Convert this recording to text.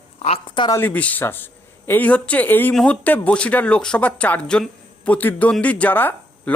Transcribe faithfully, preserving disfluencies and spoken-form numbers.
আক্তার আলী বিশ্বাস। এই হচ্ছে এই মুহূর্তে বসিরহাট লোকসভার চারজন প্রতিদ্বন্দ্বী যারা।